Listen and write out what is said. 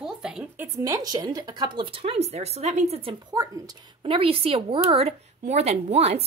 Cool thing, it's mentioned a couple of times there, so that means it's important. Whenever you see a word more than once,